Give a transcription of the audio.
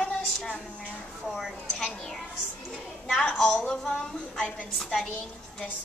Been an astronomer for 10 years. Not all of them I've been studying this.